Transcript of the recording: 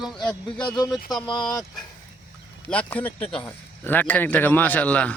এক বিঘা জমির তামাক লাখখানেক টাকা হয়। লাখখানেক টাকা, মাশাআল্লাহ।